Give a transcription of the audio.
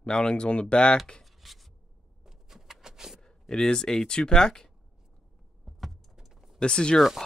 Mounting's on the back. It is a 2-pack. This is your